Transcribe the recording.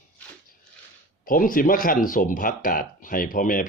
ผมสิมาคั้นส้มผักกาดให้พ่อแม่